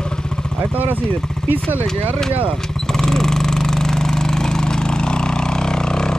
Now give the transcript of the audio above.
Ahí está, ahora sí, písale que agarre ya.